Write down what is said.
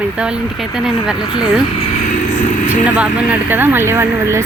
మిగతా వాళ్ళ ఇంటికైతే నేను వెళ్ళట్లేదు. చిన్న బాబు ఉన్నాడు కదా, మళ్ళీ వాడిని వదిలేసి.